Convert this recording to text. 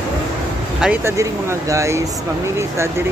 Alita diri mga guys, mamili ta diri.